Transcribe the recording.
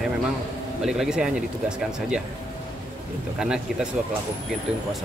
Saya memang balik lagi, saya hanya ditugaskan saja, gitu. Karena kita sudah pelaku tim kuasa.